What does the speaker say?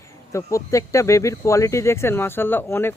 তো প্রত্যেকটা বেবির কোয়ালিটি দেখছেন মাশাআল্লাহ অনেক।